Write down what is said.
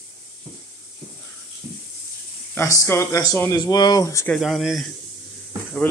That's on as well. Let's go down here. Have a